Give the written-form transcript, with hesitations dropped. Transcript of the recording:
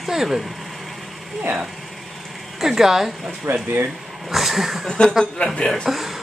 David. Yeah. Good guy. That's Redbeard. Redbeard.